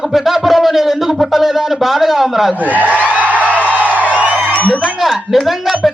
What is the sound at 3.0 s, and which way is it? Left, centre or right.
Music, right.